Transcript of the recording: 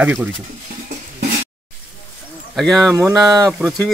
ଦାବି କରୁଛୁ। ଆଜ୍ଞା, ମୋ ନାଁ ପୃଥିବୀ।